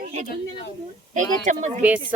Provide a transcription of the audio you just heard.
हे घे चम्मच. बेसन.